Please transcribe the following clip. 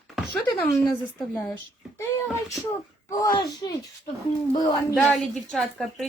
Що ти нам не заставляєш? Да я хочу положить, чтобы было место. Далі, дівчатка,